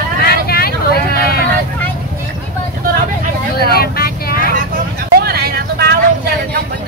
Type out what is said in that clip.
Ba trái 10 ngàn. 10 ngàn ba trái. Cái này là tôi bao luôn.